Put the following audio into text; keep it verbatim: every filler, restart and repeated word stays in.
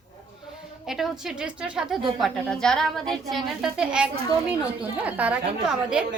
এটা হচ্ছে ড্রেসটার সাথে দোপাট্টাটা। যারা আমাদের চ্যানেলটাতে একদমই নতুন, হ্যাঁ, তারা কিন্তু আমাদের।